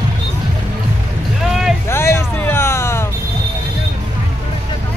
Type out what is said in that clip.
Jai Shriram.